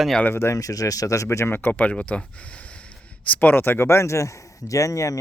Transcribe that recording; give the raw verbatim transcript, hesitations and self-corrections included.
Ale wydaje mi się, że jeszcze też będziemy kopać, bo to sporo tego będzie dziennie.